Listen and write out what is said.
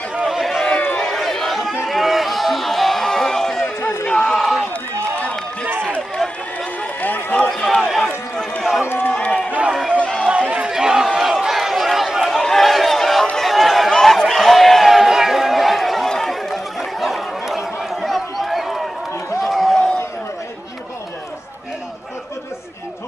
Defender, a junior from Burlington, Ontario, number 43, Adam Dixon. And goalkeeper, a junior from Shirley, New York, number 12, Joseph Fiorito. The starters are coached by head coach Roland Whippet. His assistants are Mike Hall and Michael Von Kameki. The officials for tonight's game are Ed Giabalvo, Steve Fotis, and Tony.